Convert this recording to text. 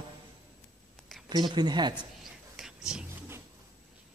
Print head。看不清。